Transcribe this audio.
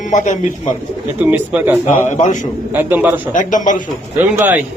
মাথায় miss mark. একটু mismark আছে। হ্যাঁ, 1200। একদম 1200। একদম 1200। রবিন ভাই।